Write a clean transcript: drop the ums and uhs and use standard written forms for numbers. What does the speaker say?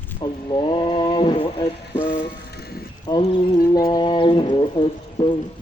আল্লাহু আকবার, আল্লাহু আকবার।